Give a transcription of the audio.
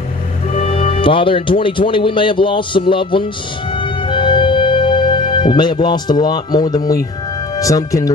Father, in 2020, we may have lost some loved ones. We may have lost a lot more than some can